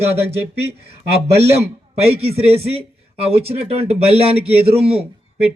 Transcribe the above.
కాదని చెప్పి ఆ బల్లెం పైకి ఇసిరేసి ఆ వచ్చినటువంటి బల్యానికి ఎదురుమ్ము పెట్టి.